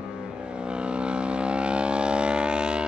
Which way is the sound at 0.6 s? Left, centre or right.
Centre.